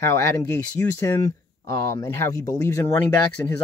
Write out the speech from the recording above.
How Adam Gase used him, and how he believes in running backs in his